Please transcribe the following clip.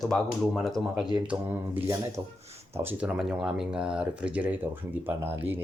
Ito bago, luma na ito mga ka-GM, itong bilyan na ito. Tapos ito naman yung aming refrigerator, hindi pa nalinis.